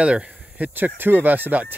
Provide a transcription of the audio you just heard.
It took two of us about